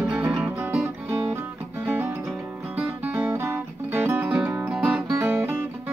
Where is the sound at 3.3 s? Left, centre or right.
Right.